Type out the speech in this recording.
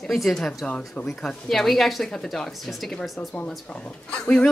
We did have dogs, but we cut the dogs. Yeah, we actually cut the dogs just to give ourselves one less problem. We really